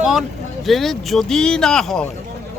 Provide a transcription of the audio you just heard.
এখন ড্রেনেজ যদি না হয়।